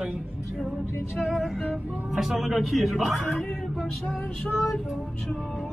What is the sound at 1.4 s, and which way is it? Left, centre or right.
Speech, centre.